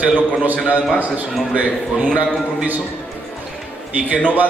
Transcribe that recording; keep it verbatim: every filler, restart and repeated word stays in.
Ustedes lo conocen además, es un hombre con un gran compromiso y que no va